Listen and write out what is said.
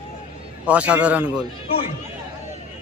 অসাধারণ গোল। 2।